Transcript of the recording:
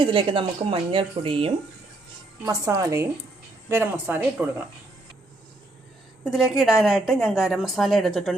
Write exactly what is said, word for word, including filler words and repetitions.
ഇതിലേക്ക് നമുക്ക് മഞ്ഞൾപ്പൊടിയും മസാലയും ഗരം മസാല ഇട്ട് കൊടുക്കണം. ഇതിലേക്ക് ഇടാനായിട്ട് ഞാൻ ഗരം മസാല എടുത്തിട്ടുണ്ട്.